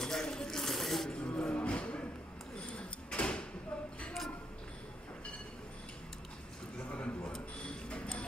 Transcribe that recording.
그때 생각하면 좋아요.